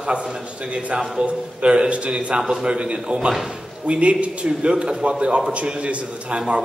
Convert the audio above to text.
Has some interesting examples. There are interesting examples moving in Omagh. We need to look at what the opportunities of the time are.